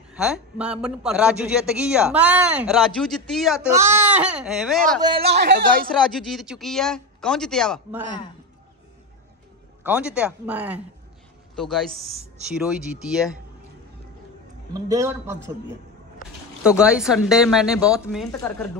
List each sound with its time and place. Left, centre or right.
0.1 s a man's voice: centre
5.0 s a man's voice: centre
5.3 s a woman's voice: right
5.9 s a man's voice: centre
9.8 s a man's voice: centre
14.7 s a man's voice: centre
16.6 s a man's voice: centre